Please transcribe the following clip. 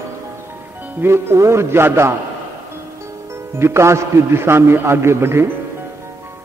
वे और ज़्यादा विकास की दिशा में आगे बढ़ें।